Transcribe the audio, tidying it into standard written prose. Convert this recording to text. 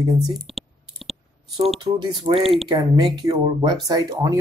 You can see. So through this way you can make your website on